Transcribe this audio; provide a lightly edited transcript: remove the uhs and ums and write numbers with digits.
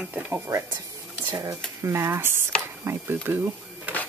Something over it to mask my boo-boo.